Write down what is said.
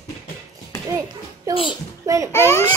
When